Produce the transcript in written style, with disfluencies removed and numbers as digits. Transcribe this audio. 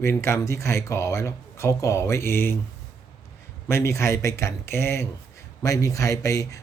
เวรกรรมที่ใครก่อไว้แล้วเขาก่อไว้เอง ไม่มีใครไปกลั่นแกล้ง ไม่มีใครไป